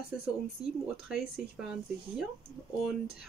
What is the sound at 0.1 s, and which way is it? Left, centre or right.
Speech, centre.